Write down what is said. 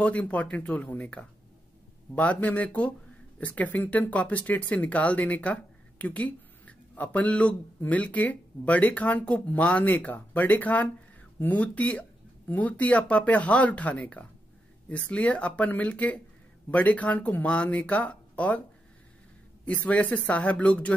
बहुत important role होने का। बाद में मेरे को स्केफिंगटन कॉप स्टेट से निकाल देने का, क्योंकि अपन लोग मिलके बड़े खान को मारने का, बड़े खान मूर्ति अप्पा पे हाथ उठाने का, इसलिए अपन मिलके बड़े खान को मारने का। और इस वजह से साहब लोग जो